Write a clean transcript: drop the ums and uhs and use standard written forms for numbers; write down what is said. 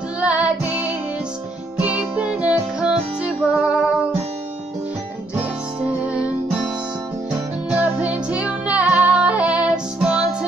Like this, keeping a comfortable distance. And up until now, I have sworn to.